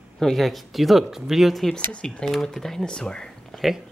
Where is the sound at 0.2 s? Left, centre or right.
Centre.